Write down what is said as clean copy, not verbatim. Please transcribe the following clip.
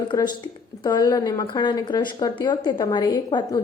તલ અને મખાણાને ક્રશ કરતી વખતે તમારે એક વાતનું